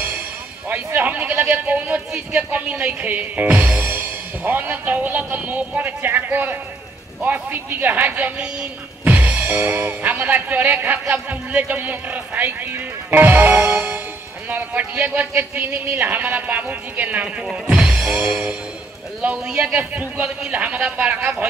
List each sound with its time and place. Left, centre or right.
0.7 s speech: right
9.0 s music: right
9.6 s speech: right
17.6 s music: right
19.2 s speech: centre